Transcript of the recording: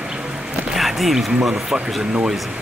God damn, these motherfuckers are noisy.